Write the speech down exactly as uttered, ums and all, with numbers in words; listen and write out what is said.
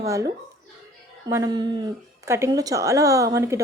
వాళ్ళు మనం కటింగ్లో చాలా మనకి.